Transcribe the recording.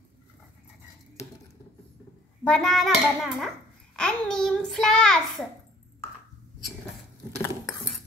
Banana and neem flowers.